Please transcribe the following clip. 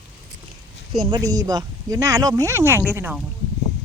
เขื่อนบ่ดีบ่อยู่หน้าลมแห้งๆเด้พี่น้อง